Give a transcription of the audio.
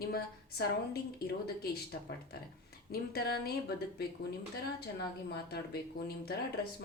ನಿಮ್ಮ ಸರೌಂಡಿಂಗ್ ಇರೋದಕ್ಕೆ ಇಷ್ಟಪಡ್ತಾರೆ. ನಿಮ್ಮ ಥರನೇ ಬದುಕಬೇಕು, ನಿಮ್ಮ ಥರ ಚೆನ್ನಾಗಿ ಮಾತಾಡಬೇಕು, ನಿಮ್ಮ ಥರ ಡ್ರೆಸ್.